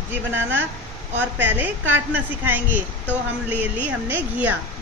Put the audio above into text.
सब्जी बनाना और पहले काटना सिखाएंगे। तो हम ले ली हमने घिया।